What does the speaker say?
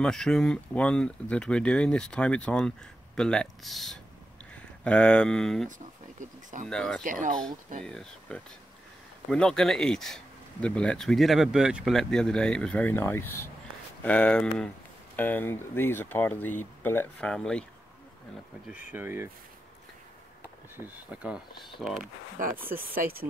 Mushroom one that we're doing this time, it's on boletes. That's not a very good example. No, it's getting old. But... Yes, but we're not going to eat the boletes. We did have a birch bolete the other day. It was very nice. And these are part of the bolete family. And if I just show you, this is like a sub. That's the Satan.